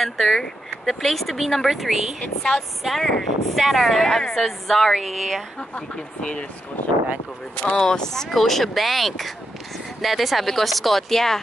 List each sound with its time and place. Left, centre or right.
0.0 s speech: centre
2.4 s speech: left
3.0 s speech: centre
5.6 s speech: left
7.5 s speech: centre